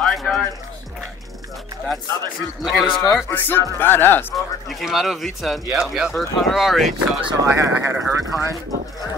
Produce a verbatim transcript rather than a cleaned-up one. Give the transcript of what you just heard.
Alright guys. That's, see, look at his car. It's still badass. You came out of a V ten. Yep, yep. Huracan or R eight. So, so I had I had a Huracan.